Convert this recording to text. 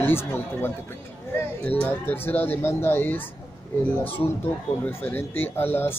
El istmo de Tehuantepec. La tercera demanda es el asunto con referente a las